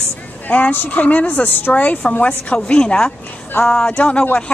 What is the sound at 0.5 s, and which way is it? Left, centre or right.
Speech, left.